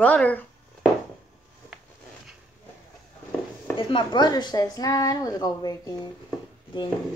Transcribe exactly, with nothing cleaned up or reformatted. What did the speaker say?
Brother, if my brother says, nah, I wasn't gonna break in, then.